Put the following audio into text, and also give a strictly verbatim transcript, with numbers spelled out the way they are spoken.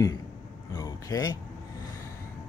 Okay.